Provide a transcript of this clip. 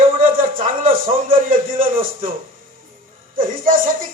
एवढं जर चांगलं सौंदर्य दिलं नसतं तर हिच्यासाठी.